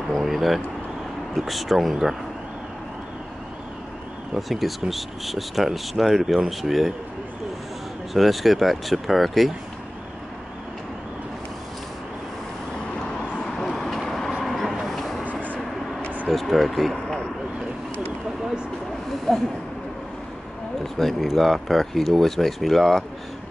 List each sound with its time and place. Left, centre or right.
0.1 s a sound: centre
1.3 s speech: centre
4.4 s speech: centre
8.1 s speech: centre
13.2 s a sound: centre
13.7 s vehicle: centre
15.4 s vehicle: left
16.3 s speech: centre
19.3 s a sound: centre
20.8 s speech: centre